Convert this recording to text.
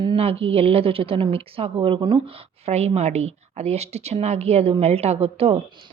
ಚೆನ್ನಾಗಿ ಎಲ್ಲದ್ರ ಜೊತೆಯೂ ಮಿಕ್ಸ್ ಆಗೋವರೆಗೂ ಫ್ರೈ ಮಾಡಿ. ಅದು ಎಷ್ಟು ಚೆನ್ನಾಗಿ ಅದು ಮೆಲ್ಟ್ ಆಗುತ್ತೋ.